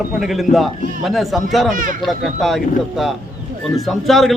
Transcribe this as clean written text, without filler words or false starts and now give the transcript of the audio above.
ಅರ್ಪಣೆಗಳಿಂದ ಮನೆ ಸಂಸಾರ ನಡೆಸೋಕೆ ಕೂಡ ಕಷ್ಟ ಆಗಿರ್ತಂಥ ಒಂದು ಸಂಸಾರಗಳ.